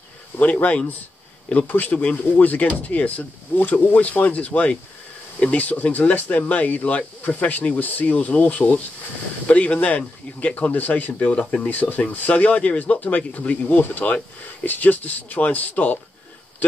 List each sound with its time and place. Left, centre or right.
0.4 s speech: left
11.3 s speech: centre
11.7 s speech: left